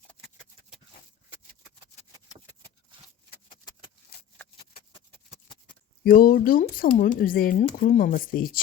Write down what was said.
Yoğurduğumuz hamurun üzerinin kurumaması için